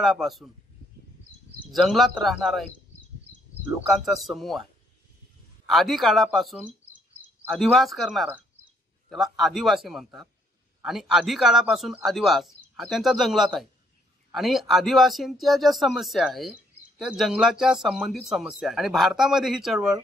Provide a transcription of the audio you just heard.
काळापासून जंगलात राहणारा एक लोकांचा समूह आहे. आधी काळापासून अधिवास करणारा त्याला आदिवासी म्हणतात आणि आधी काळापासून अधिवास हा त्यांचा जंगलात आहे आणि आदिवासींच्या ज्या समस्या आहे त्या जंगलाच्या संबंधित समस्या आहे. आणि भारतामध्ये ही चळवळ.